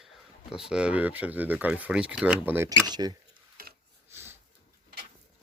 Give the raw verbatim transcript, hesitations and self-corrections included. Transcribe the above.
To sobie przejdę do kalifornijskich, tu chyba najczyściej.